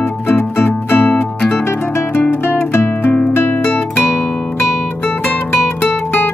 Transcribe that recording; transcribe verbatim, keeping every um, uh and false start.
(no speech)